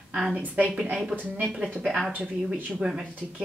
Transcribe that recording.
And it's they've been able to nip a little bit out of you which you weren't ready to give.